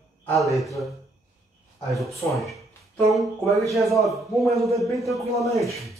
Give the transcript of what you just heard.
A letra, as opções. Então, como é que a gente resolve? Vamos resolver bem tranquilamente.